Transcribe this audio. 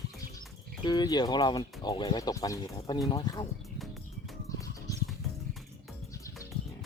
คือเหยื่อของเรามันออกแบบไว้ตกปลานิลแล้วปลานิลน้อยเข้า